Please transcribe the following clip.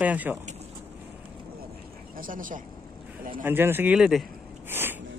Ayan siya. Nasaan na siya? Wala na. Andyan sa gilid eh.